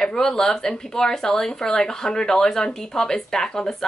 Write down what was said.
Everyone loves and people are selling for like $100 on Depop is back on the site.